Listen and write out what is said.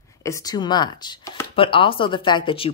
It's too much. But also the fact that you